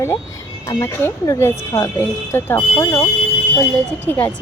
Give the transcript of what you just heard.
আমাকে নুডলস খাওয়াবে। তো তখনও বললো যে ঠিক আছে।